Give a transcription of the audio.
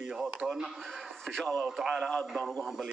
Iyo hootoonna insha Allahu tacaala aad baan ugu hambal.